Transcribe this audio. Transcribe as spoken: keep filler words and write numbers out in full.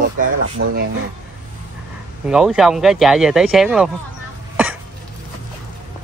Cái lọc mười ngàn. Ngủ xong cái chạy về tới sáng luôn.